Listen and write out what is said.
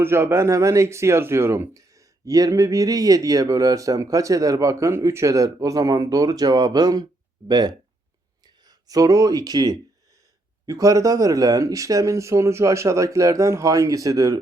Ben hemen eksi yazıyorum. 21'i 7'ye bölersem kaç eder? Bakın 3 eder. O zaman doğru cevabım B. Soru 2. Yukarıda verilen işlemin sonucu aşağıdakilerden hangisidir?